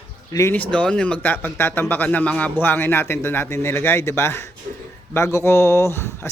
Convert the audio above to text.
Linis doon, yung pagtatambakan ng mga buhangin natin, doon natin nilagay, 'di ba? Bago ko